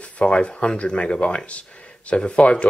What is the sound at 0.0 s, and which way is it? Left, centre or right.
Speech, left.